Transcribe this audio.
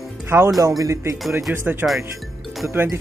How long will it take to reduce the charge to 25